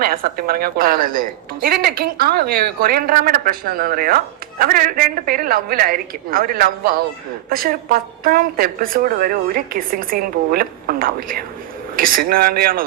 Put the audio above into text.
സത്യം പറഞ്ഞാൽ. ആണല്ലേ? ഇതിന്റെ കിങ് ആ കൊറിയൻ ഡ്രാമയുടെ പ്രശ്നം എന്താണെന്നറിയോ? അവര് രണ്ടുപേര് ലവിലായിരിക്കും, അവര് ലവ് ആവും. പക്ഷെ ഒരു 10-ാമത്തെ എപ്പിസോഡ് വരെ ഒരു കിസ്സിംഗ് സീൻ പോലും ഉണ്ടാവില്ല. കിസ്സിന് വേണ്ടിയാണോ?